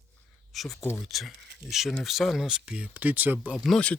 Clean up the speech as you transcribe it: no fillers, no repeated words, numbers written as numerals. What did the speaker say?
Шовковиця. І ще не все, але спіє. Птиця обносить.